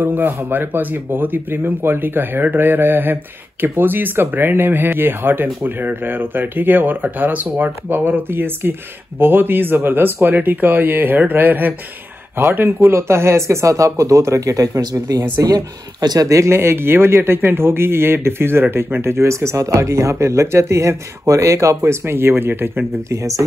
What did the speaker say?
करूंगा। हमारे पास ये बहुत ही प्रीमियम क्वालिटी का हेयर ड्रायर आया है, किपोजी इसका ब्रांड नेम है। ये hot and cool hair dryer होता है, ठीक है। और 1800 वाट पावर होती है इसकी। बहुत ही ज़बरदस्त क्वालिटी का ये हेयर ड्रायर है, hot and cool होता है। इसके साथ आपको दो तरह की अटैचमेंट्स मिलती हैं, सही है। अच्छा देख लें, एक ये वाली अटैचमेंट होगी, ये डिफ्यूज़र अटैचमेंट है जो इसके साथ आगे यहाँ पे लग जाती है, और एक आपको इसमें ये वाली अटैचमेंट मिलती है, सही।